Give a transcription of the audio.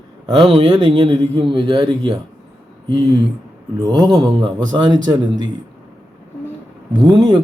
ആ മുയൽ ഇങ്ങനെ ഇരിക്കും, വിചാരിക്കുക, ഈ ലോകമങ്ങ് അവസാനിച്ചാൽ എന്ത് ചെയ്യും? ഭൂമിയൊക്കെ.